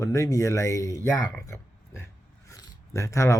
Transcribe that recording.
มันไม่มีอะไรยากหรอกครับ นะถ้าเรา